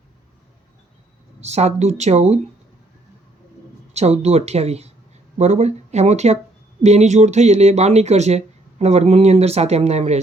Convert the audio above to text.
7 દુ 14, 14 દુ 28, બરોબર? એમાંથી આ બેની જોડ થઈ એટલે એ બહાર નીકળશે અને વર્ગમૂળની અંદર 7 એમના એમ રહે.